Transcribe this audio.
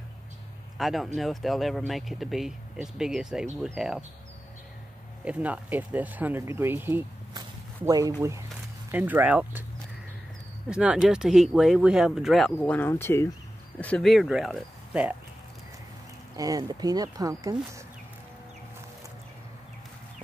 I don't know if they'll ever make it to be as big as they would have. If not, if this 100-degree heat wave and drought. It's not just a heat wave, we have a drought going on too. A severe drought at that. And the peanut pumpkins.